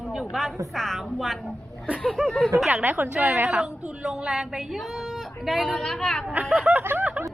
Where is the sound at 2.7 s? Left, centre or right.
Right.